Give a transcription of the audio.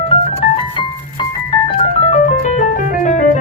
(no speech)